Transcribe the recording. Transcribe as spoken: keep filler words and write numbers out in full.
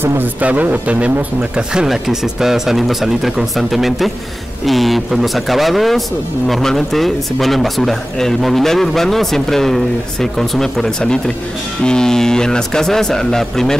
Hemos estado o tenemos una casa en la que se está saliendo salitre constantemente y pues los acabados normalmente se vuelven basura. El mobiliario urbano siempre se consume por el salitre y en las casas la primera